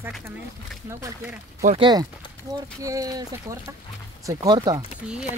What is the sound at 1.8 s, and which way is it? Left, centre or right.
Speech, centre.